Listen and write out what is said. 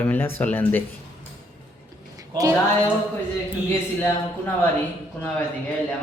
মিলে চলেন দেখি। যাই হোক, ওই যে একটু গেছিলাম কোনাবাড়ি, কোনাবাড়ি থেকে এলাম।